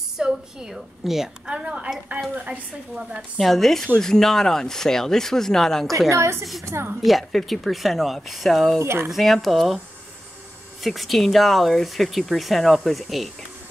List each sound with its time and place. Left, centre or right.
0.2 s a woman's voice: centre
1.4 s a woman's voice: centre
3.2 s speech: centre
5.9 s a woman's voice: right
7.0 s speech: centre
8.7 s a woman's voice: right
9.1 s speech: centre
10.8 s speech: centre